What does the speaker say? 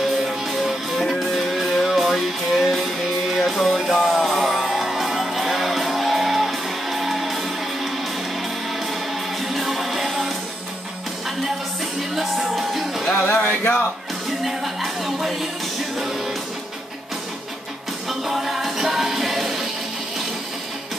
Are you kidding me? I totally died. You know I never seen you look so good. Yeah, there we go. You never act the way you should. But I like it.